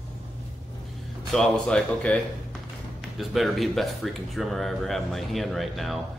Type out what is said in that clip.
So I was like, okay, this better be the best freaking trimmer I ever have in my hand right now.